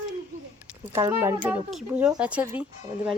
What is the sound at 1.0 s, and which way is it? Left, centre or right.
A woman's voice, centre.